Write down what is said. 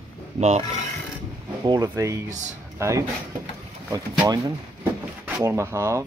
Mark all of these out if I can find them. All of my halves.